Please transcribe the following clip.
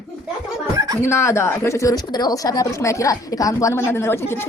Мені надо. Короче, цю ручку подарила волшебна подружка моя Кіра, яка була на мене на день народження. Кірочка.